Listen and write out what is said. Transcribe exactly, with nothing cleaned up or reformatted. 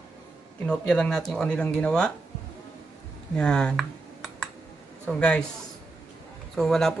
Kinopya lang natin yung kanilang ginawa. Yan. So guys, so wala po.